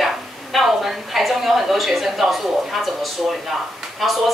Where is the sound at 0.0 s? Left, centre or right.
Centre.